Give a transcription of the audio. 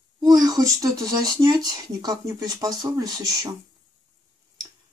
Ой, хоть что-то заснять, никак не приспособлюсь еще.